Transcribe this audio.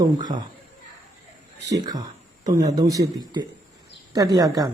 3ခါ8ခါ338တီ1တတိယက။